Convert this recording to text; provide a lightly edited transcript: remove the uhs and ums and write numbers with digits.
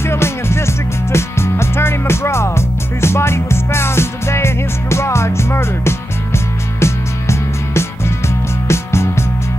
Killing of District Attorney McGraw, whose body was found today in his garage, murdered.